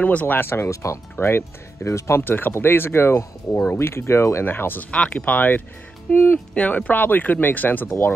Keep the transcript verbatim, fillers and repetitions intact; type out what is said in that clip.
When was the last time it was pumped, right? If it was pumped a couple days ago or a week ago and the house is occupied, mm, you know, it probably could make sense that the water